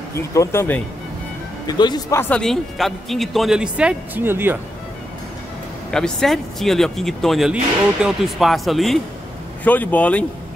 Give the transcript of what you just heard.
King Tony também. Tem dois espaços ali, hein? Cabe King Tony ali certinho ali, ó. Cabe certinho ali, ó, King Tony ali. Ou tem outro espaço ali. Show de bola, hein?